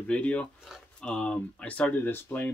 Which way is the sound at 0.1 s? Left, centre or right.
Centre.